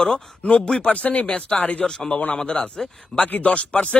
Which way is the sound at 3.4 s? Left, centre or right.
Left.